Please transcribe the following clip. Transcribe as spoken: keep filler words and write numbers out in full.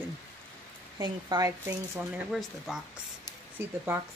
Hang five things on there. Where's the box? See the box?